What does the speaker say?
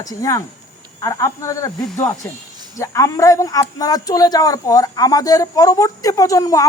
আছি ইয়াং, আর আপনারা যারা বৃদ্ধ আছেন, যে আমরা এবং আপনারা চলে যাওয়ার পর আমাদের পরবর্তী প্রজন্ম।